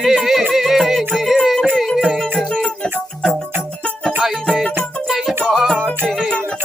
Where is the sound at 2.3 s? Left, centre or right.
Centre.